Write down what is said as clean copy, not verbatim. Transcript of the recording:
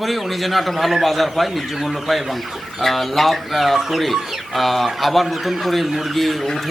করি উনি যেন একটা ভালো বাজার পায়, ন্যায্য মূল্য পায় এবং লাভ করে আবার নতুন করে মুরগি উঠে।